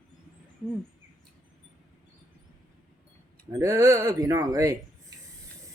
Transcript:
มาเด้อพี่น้องเอ้ย